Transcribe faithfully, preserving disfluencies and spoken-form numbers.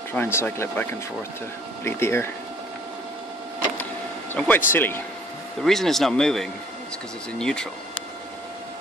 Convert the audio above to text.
Try and cycle it back and forth to bleed the air. So I'm quite silly. The reason it's not moving is because it's in neutral.